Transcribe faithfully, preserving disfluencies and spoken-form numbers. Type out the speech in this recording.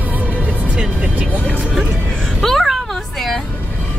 It's ten fifty-one. But we're almost there.